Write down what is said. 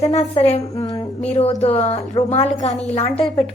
ఏదైనా సరే మీరు రుమాలు కానీ ఇలాంటివి.